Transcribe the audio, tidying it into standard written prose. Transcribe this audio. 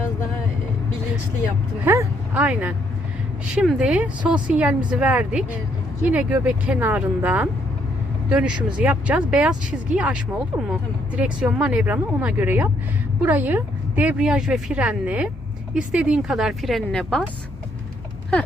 Biraz daha bilinçli yaptım. Heh, aynen. Şimdi sol sinyalimizi verdik. Verdim hocam. Yine göbek kenarından dönüşümüzü yapacağız. Beyaz çizgiyi aşma, olur mu? Tamam. Direksiyon manevranı ona göre yap. Burayı debriyaj ve frenle istediğin kadar frenine bas. Heh.